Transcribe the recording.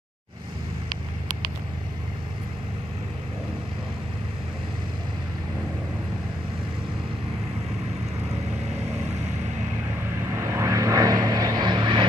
(no speech)